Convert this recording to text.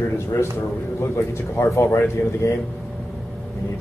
His wrist, or it looked like he took a hard fall right at the end of the game. And he